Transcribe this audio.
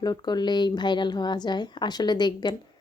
Upload করলেই viral হওয়া যায়। আসলে দেখবেন।